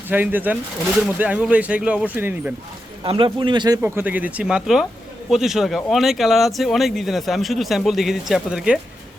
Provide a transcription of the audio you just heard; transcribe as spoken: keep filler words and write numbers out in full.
শাড়ি নিতে চান হলুদের মধ্যে, আমি বলবো এই শাড়িগুলো অবশ্যই নিয়ে নেবেন। আমরা পূর্ণিমা শাড়ির পক্ষ থেকে দিচ্ছি মাত্র পঁচিশশো টাকা। অনেক কালার আছে, অনেক ডিজাইন আছে, আমি শুধু স্যাম্পল দেখিয়ে দিচ্ছি আপনাদেরকে।